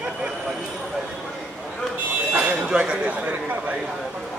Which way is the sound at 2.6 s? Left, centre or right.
Centre.